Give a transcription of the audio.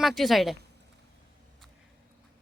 मागची साईड आहे.